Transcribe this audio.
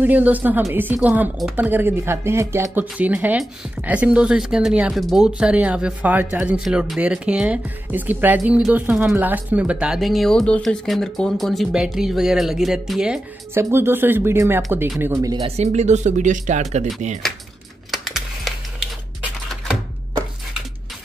Video में दोस्तों हम इसी को हम ओपन करके दिखाते हैं क्या कुछ सीन है। ऐसे में दोस्तों इसके अंदर यहाँ पे बहुत सारे यहाँ पे fast charging slot दे रखे हैं। इसकी प्राइसिंग भी दोस्तों हम लास्ट में बता देंगे और दोस्तों इसके अंदर कौन कौन सी बैटरीज वगैरह लगी रहती है, सब कुछ दोस्तों इस वीडियो में आपको देखने को मिलेगा। सिंपली दोस्तों वीडियो स्टार्ट कर देते हैं।